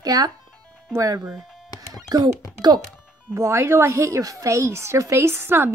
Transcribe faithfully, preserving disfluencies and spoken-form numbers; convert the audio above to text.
Yeah, whatever. Go, go. Why do I hit your face? Your face is not